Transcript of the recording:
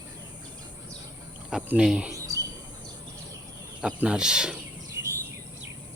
আপনি আপনার।